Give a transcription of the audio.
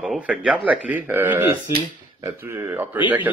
Fait que garde la clé. UDC. Tout, Upper Deck.